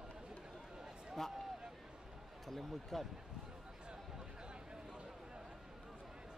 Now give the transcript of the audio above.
No, sale muy caro.